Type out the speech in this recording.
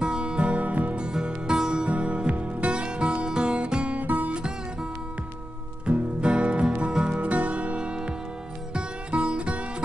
(no speech)